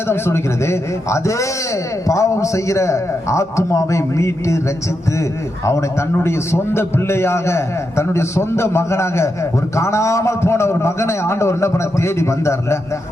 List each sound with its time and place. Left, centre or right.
0.1 s a man's voice: left
6.1 s a man's voice: left